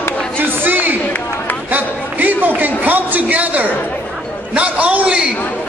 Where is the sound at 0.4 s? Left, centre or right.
Right.